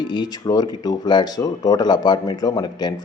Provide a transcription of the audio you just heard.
Each ఫ్లోర్కి 2 flats. Total అపార్ట్మెంట్లో మనకి 10.